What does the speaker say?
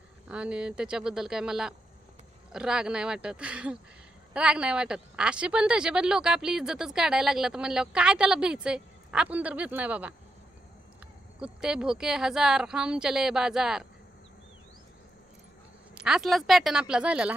आणि त्याच्याबद्दल काय मला राग नाही वाटत, राग नाही वाटत. असे पण तसे पण लोक आपली इज्जतच काढायला लागला तर म्हणल्यावर काय त्याला भ्यायचंय? आपण तर भेट नाही बाबा. कुत्ते भोके हजार, हम चले बाजार, असलाच पॅटर्न आपला झालेला.